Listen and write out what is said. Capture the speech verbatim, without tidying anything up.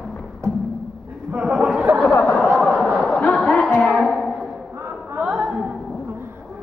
Not that air.